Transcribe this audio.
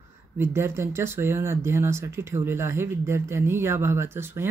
विद्यार्थ्यांच्या स्वयं अध्ययनासाठी ठेवलेला आहे. विद्यार्थ्यांनी या भागाचं स्वयं.